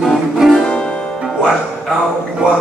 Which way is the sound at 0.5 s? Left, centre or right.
Centre.